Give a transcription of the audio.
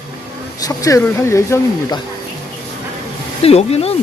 삭제를 할 예정입니다. 근데 여기는